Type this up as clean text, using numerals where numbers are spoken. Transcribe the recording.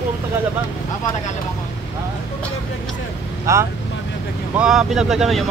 Puro Tagalabang. Apo, Tagalog ako. Ha? Mga binablog namin yung